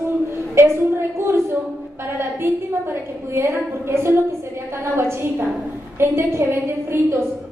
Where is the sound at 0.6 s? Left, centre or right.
Right.